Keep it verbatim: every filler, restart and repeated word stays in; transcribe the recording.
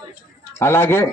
అలాగే.